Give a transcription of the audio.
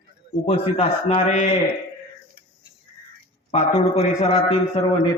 उपस्थित असणारे पातूर परिसरातील सर्व नेते.